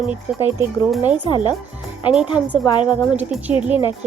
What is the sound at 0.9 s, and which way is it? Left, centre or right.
Speech, centre.